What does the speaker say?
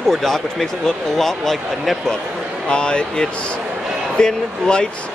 Keyboard dock, which makes it look a lot like a netbook. It's thin, light.